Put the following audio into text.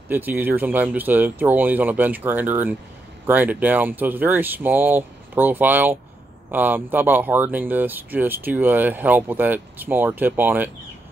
It's easier sometimes just to throw one of these on a bench grinder and grind it down. So it's a very small profile. Thought about hardening this just to help with that smaller tip on it.